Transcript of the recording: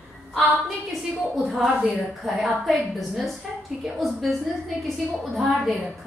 आपने किसी को उधार दे रखा है, आपका एक बिजनेस है, ठीक है, उस बिजनेस ने किसी को उधार दे रखा।